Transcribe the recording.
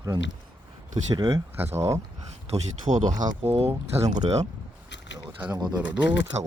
그런 도시를 가서 도시 투어도 하고 자전거로요. 그리고 자전거 도로도 타고.